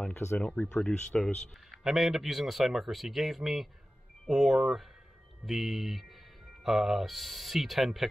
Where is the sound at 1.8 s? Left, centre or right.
Centre.